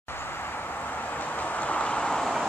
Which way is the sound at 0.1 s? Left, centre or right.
Left.